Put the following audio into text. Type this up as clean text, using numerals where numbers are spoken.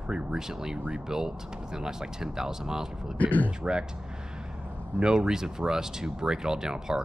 Pretty recently rebuilt within the last like 10,000 miles before the vehicle was wrecked. No reason for us to break it all down apart.